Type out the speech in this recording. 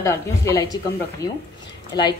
डाल रही हूँ, इसलिए इलायची कम रख रही हूँ। इलायची।